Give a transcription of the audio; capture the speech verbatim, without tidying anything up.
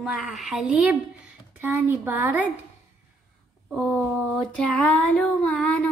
مع حليب تاني بارد. وتعالوا معانا.